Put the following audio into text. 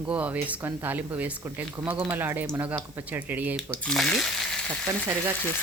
ఇంగువ వేసుకొని తాలింపు వేసుకుంటే గుమగుమలాడే మునగాకు పచ్చడి రెడీ అయిపోతుందండి. తప్పనిసరిగా చేసి.